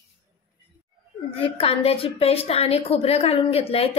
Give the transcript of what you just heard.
जी कांद्याची पेस्ट आणि खोबरं घालून घेतलं आहे.